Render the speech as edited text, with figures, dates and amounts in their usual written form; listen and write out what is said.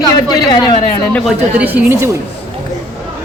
എനിക്ക് ഒറ്റ ഒരു കാര്യം പറയാനുള്ളത്, എന്റെ കൊച്ചു ഒത്തിരി ക്ഷീണിച്ചു പോയി.